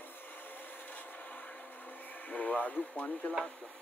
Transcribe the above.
राजू पानी चलात का।